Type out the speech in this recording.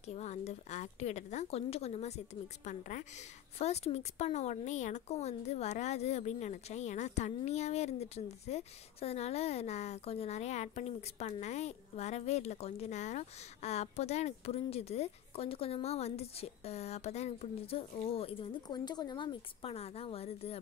ஓகேவா? அந்த ஆக்டிவேட்டர் தான் கொஞ்சம் கொஞ்சமாக சேர்த்து மிக்ஸ் பண்ணுறேன். ஃபர்ஸ்ட் மிக்ஸ் பண்ண உடனே எனக்கும் வந்து வராது அப்படின்னு நினச்சேன். ஏன்னா தண்ணியாகவே இருந்துட்டு இருந்தது. ஸோ அதனால் நான் கொஞ்சம் நிறையா ஆட் பண்ணி மிக்ஸ் பண்ணேன், வரவே இல்லை கொஞ்ச நேரம். அப்போ தான் எனக்கு புரிஞ்சுது, கொஞ்சம் கொஞ்சமாக வந்துச்சு. அப்போ தான் எனக்கு புரிஞ்சுது, ஓ இது வந்து கொஞ்சம் கொஞ்சமாக மிக்ஸ் பண்ணால் தான் வருது.